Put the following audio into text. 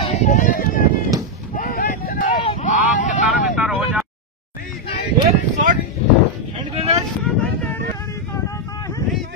आप तितर बितर हो जा।